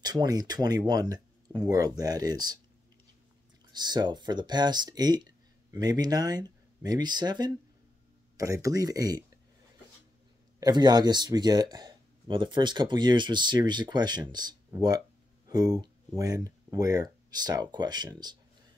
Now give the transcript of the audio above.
2021 world, that is. So, for the past 8, maybe 9, maybe 7, but I believe 8. Every August we get, well, the first couple years was a series of questions. What, who, when, where style questions.